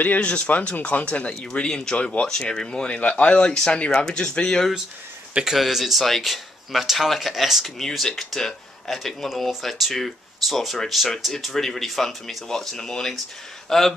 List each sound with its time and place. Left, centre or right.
0.0 s speech: left
3.0 s speech: left
5.4 s speech: centre